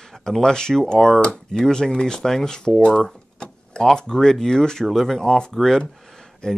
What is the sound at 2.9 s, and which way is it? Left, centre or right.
Door, centre.